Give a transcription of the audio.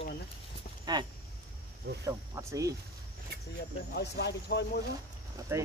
ហ៎ចុះអត់ស៊ី ស៊ីអត់ទេឲ្យស្វាយកញ្ឆយមួយមក អត់ទេ។